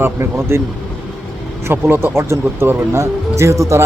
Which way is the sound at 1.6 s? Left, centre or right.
Right.